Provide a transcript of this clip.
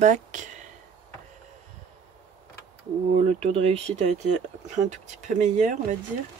Bac, où le taux de réussite a été un tout petit peu meilleur, on va dire.